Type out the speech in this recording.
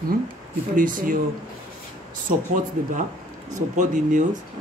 You place your support the bar, support the nails.